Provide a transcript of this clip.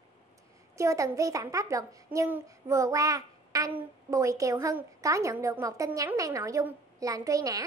Chưa từng vi phạm pháp luật, nhưng vừa qua anh Bùi Kiều Hưng có nhận được một tin nhắn mang nội dung lệnh truy nã.